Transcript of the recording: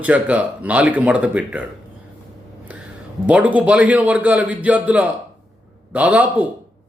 వచ్చాక నాలిక మడత పెట్టాడు. బడుగు బలహీన వర్గాల విద్యార్థుల దాదాపు